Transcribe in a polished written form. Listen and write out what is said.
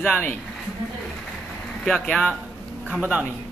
在哪里？不要给他看不到你。